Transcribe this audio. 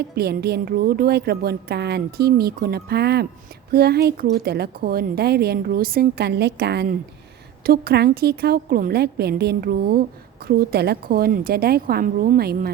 เปลี่ยนเรียนรู้ด้วยกระบวนการที่มีคุณภาพ เพื่อให้ครูแต่ละคนได้เรียนรู้ซึ่งกันและกัน ทุกครั้งที่เข้ากลุ่มแลกเปลี่ยนเรียนรู้ ครูแต่ละคนจะได้ความรู้ใหม่ๆ